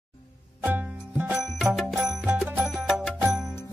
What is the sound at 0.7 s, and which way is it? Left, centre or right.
Music, right.